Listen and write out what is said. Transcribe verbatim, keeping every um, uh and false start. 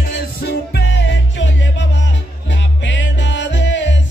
En su pecho llevaba la pena de